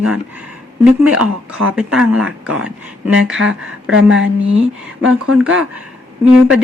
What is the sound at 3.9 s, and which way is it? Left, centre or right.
Speech, right.